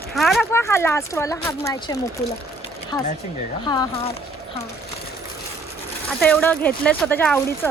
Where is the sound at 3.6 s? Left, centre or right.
Centre.